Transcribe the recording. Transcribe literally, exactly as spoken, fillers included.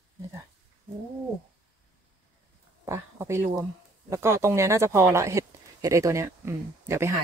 นี่จ้ะโอ้ ปะเอาไปรวม แล้วก็ตรงเนี้ยน่าจะพอละเห็ดเห็ดไอตัวเนี้ย อืม เดี๋ยวไปหา